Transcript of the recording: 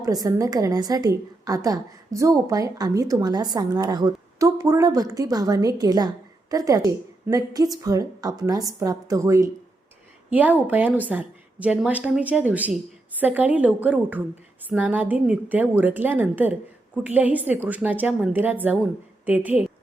प्रसन्न करण्यासाठी आता जो उपाय आम्ही तुम्हाला सांगणार आहोत तो पूर्ण भक्तिभावाने केला तर त्याचे नक्कीच फळ आपणास प्राप्त होईल. या उपायानुसार जन्माष्टमीच्या दिवशी सकाळी लवकर उठून स्नानादी नित्य उरकल्यानंतर कुठल्याही श्रीकृष्णाच्या मंदिरात जाऊन तेथे.